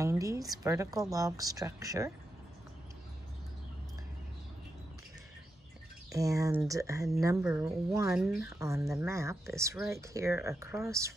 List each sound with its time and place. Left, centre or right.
0.0 s speech: centre
6.1 s speech: centre